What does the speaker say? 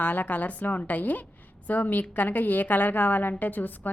చాలా కలర్స్లో ఉంటాయి. సో మీకు కనుక ఏ కలర్ కావాలంటే చూసుకొని.